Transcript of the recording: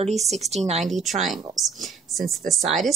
30, 60, 90 triangles. Since the side is